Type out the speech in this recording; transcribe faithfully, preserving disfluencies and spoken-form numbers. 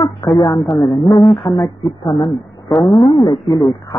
รคญาณเท่านั้นหนึ่งขณะจิตเท่านั้นตรงนี้เลยกิเลสขา